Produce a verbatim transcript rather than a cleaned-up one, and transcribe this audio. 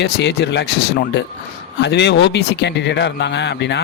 Years age relaxation உண்டு. அதுவே OBC கேண்டிடேட்டாக இருந்தாங்க அப்படின்னா.